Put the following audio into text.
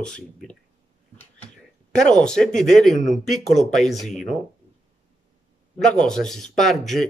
Possibile. Però se vivete in un piccolo paesino, la cosa si sparge.